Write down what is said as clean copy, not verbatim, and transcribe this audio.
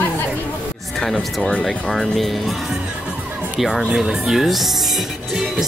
This kind of store like army, the army like use.